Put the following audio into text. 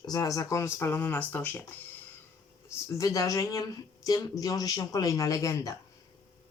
Zakonu spalono na stosie. Z wydarzeniem tym wiąże się kolejna legenda.